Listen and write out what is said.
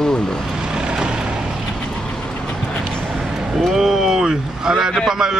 Window. Oh, and I dep on my way.